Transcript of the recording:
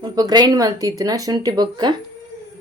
ಸ್ವಲ್ಪ ಗ್ರೈಂಡ್ ಮಲ್ತಿತ್ತಿನ ಶುಂಠಿ ಬೊಕ್ಕ.